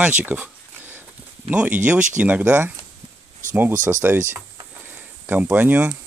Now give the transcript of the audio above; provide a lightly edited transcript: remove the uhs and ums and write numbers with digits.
Мальчиков. Но и девочки иногда смогут составить компанию.